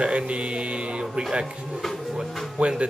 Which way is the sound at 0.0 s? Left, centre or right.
Right.